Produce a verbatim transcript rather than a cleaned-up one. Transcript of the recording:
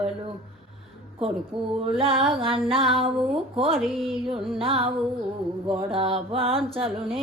కొడుకులాగన్నావు కోరియున్నావు గోడ పాంచలు.